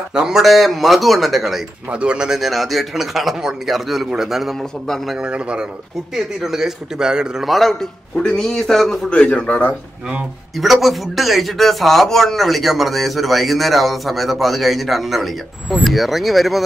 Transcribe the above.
നമ്മുടെ മധു അണ്ണന്റെ കടയിൽ. മധു അണ്ണനെ ഞാൻ ആദ്യമായിട്ടാണ് കാണാൻ പോകുന്നത്, എനിക്ക് അറിഞ്ഞു പോലും കൂടെ. എന്നാലും നമ്മളെ സ്വന്തം അണ്ണനെ പറയണത്. കുട്ടി എത്തിയിട്ടുണ്ട് ഗൈസ്. കുട്ടി ബാഗ് എടുത്തിട്ടുണ്ട്. വാടാ കുട്ടി. കുട്ടി, നീ ഈ സ്ഥലത്ത് ഫുഡ് കഴിച്ചിട്ടുണ്ടോടാ? ഇവിടെ പോയി ഫുഡ് കഴിച്ചിട്ട് സാബു അണ്ണനെ വിളിക്കാൻ പറഞ്ഞ ഗൈസ്, ഒരു വൈകുന്നേരം ആവുന്ന സമയത്ത്. അപ്പൊ അത് കഴിഞ്ഞിട്ട് അണ്ണനെ വിളിക്കാം. ഇറങ്ങി വരുമ്പോ.